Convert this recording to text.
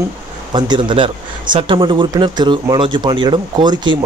வந்திருந்தனர். சட்டமன்ற உறுப்பினர் திரு மனோஜ் பாண்டியனிடம் கோரிக்கை.